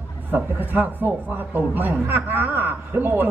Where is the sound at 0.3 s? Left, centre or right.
Right.